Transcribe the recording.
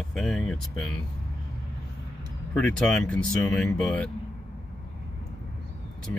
Thing. It's been pretty time consuming, but to me.